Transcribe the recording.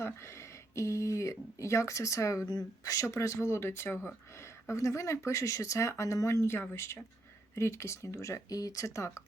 І як це все, що призвело до цього? В новинах пишуть, що це аномальні явища, рідкісні дуже, і це так.